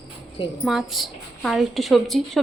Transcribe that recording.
মাছ আর একটু সবজি।